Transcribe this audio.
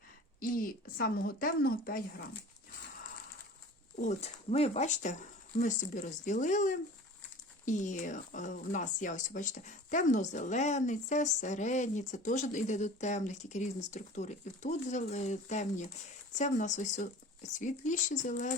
І самого темного 5 грам. От, ми, бачите, ми собі розділили. І у нас є ось, бачите, темно-зелений, це середній, це теж йде до темних, тільки різні структури. І тут темні, це в нас ось світліші зелений.